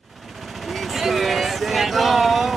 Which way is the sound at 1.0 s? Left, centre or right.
Centre.